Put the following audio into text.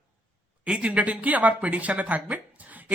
এই তিনটে টিম কি আমার প্রেডিকশনে থাকবে।